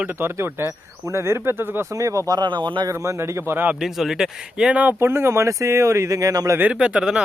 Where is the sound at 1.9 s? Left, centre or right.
Right.